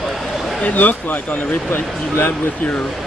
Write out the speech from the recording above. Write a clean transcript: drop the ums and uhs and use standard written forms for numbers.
It looked like on the replay you led with your